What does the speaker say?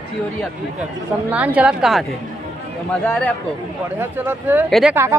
अच्छी हो रही है आपकी। सम्मान चलत कहा थे? तो मजा आ रहा है आपको? बढ़िया चलत है। ये देख काका।